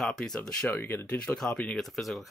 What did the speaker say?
Copies of the show. You get a digital copy and you get the physical